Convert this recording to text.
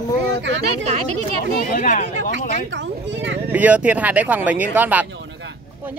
Bây giờ thiệt hại đấy khoảng mấy nghìn con bác?